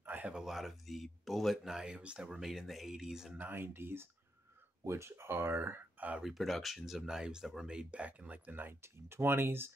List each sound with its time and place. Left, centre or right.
0.0 s a sound: right
0.3 s speech: centre
2.4 s speech: centre
3.3 s speech: right
5.1 s speech: right
6.2 s speech: centre
7.0 s speech: centre
7.6 s speech: right
8.5 s speech: right
8.8 s speech: right